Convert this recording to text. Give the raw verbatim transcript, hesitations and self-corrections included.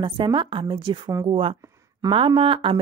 Unasema amejifungua. Mama ame.